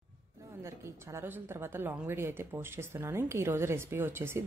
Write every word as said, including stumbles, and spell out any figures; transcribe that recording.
అందరికీ చాలా రోజుల తర్వాత లాంగ్ వీడియో అయితే పోస్ట్ చేస్తున్నాను. ఇంక ఈరోజు రెసిపీ వచ్చేసి.